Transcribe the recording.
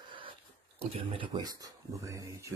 Del MetaQuest, dove ci